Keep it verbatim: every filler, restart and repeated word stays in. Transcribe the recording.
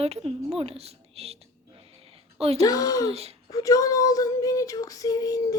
Gördün mü? Buradasın işte. O yüzden arkadaşlar. Kucağına aldın beni, çok sevindim.